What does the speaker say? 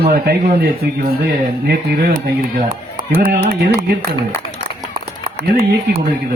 கை குழந்தையை தூக்கி வந்து நேற்று இரவு தங்கியிருக்கிறார். இவர்களெல்லாம் எது ஈர்த்தது, எது இயக்கி கொண்டிருக்கிறது?